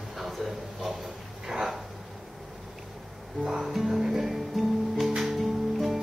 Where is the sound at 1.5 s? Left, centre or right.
Centre.